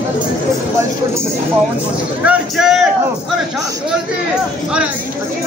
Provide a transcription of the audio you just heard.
22 quintal, 52 quintal, 52 quintal. अरे 6 तोल दी। अरे।